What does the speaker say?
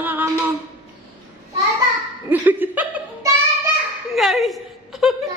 Nggak kamu? Nggak bisa. Nggak bisa.